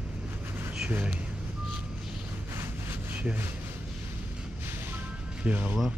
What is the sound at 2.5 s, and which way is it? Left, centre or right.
Wind noise, right.